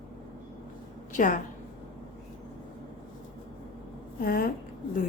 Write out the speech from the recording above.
4, 1 2।